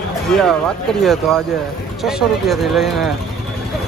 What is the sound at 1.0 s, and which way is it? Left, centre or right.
Speech, centre.